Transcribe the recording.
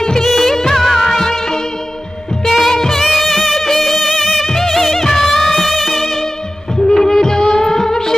सीताएं, कैसे जिए सीताएं, निर्दोष।